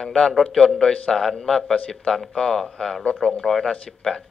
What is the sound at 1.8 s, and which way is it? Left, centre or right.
Speech, left.